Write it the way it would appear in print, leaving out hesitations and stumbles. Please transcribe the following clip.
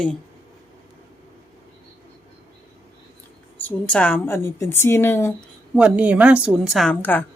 03 อันนี้เป็น41งวดนี้มา03ค่ะ